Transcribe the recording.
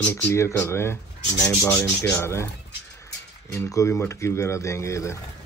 Clear कर रहे हैं, नए बाल इनके आ रहे हैं, इनको भी मटकी वगैरह देंगे इधर।